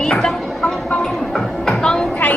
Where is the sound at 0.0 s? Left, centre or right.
Centre.